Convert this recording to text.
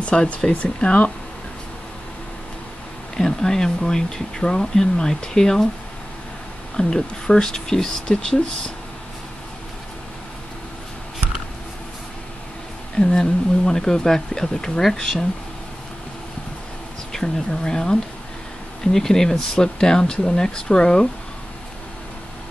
Sides facing out, and I am going to draw in my tail under the first few stitches, and then we want to go back the other direction. Let's turn it around, and you can even slip down to the next row.